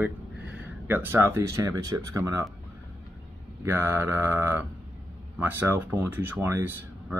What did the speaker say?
Got the Southeast Championships coming up. Got myself pulling 220s.